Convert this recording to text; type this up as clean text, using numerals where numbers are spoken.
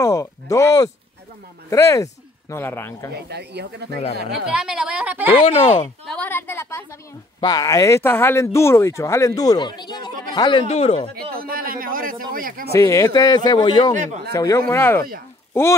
2, 3. No la arrancan. No la arrancan. Espérame, la voy a agarrar. 1. La voy a agarrar de la panza bien. Va, estas jalen duro, bicho. Jalen duro. Jalen duro. Esta es una de las mejores cebollas que hemos Sí, este es cebollón. Cebollón morado. 1.